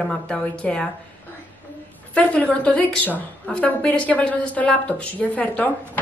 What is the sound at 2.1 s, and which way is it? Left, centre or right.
A woman's voice, centre.